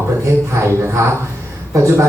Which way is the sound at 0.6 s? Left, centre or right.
Right.